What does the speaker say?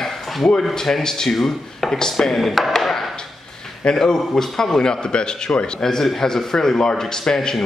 Wood tends to expand and contract, and oak was probably not the best choice, as it has a fairly large expansion.